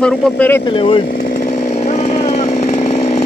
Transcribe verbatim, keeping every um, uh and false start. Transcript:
Să rupă peretele, băi.